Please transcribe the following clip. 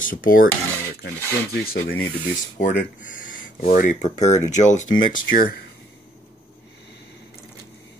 Support, you know, they're kind of flimsy, so they need to be supported. I've already prepared a gelatin mixture.